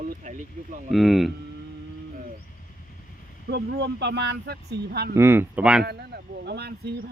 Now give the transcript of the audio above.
รถไถเล็กยกล่อง อืม เออ รวมๆประมาณสัก4,000 ประมาณ นั้นน่ะบวก ประมาณ4,000